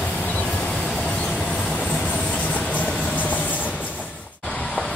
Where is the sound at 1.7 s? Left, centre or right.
Left.